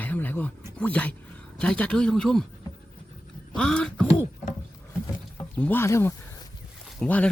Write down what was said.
ให้มันไหลก่อนโอ้ยใหญ่ใหญ่จัดเลยท่านผู้ชม ปาดโอ้ ผมว่าแล้ว ผมว่าแล้ว